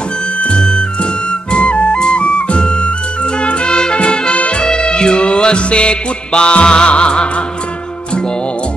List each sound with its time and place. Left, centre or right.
0.6 s music: left
1.5 s music: left